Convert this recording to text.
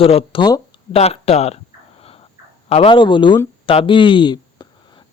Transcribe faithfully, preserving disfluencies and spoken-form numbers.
অর্থ ডাক্তার। আবারও বলুন, তাবিব।